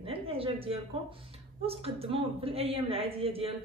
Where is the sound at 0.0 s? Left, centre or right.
Centre.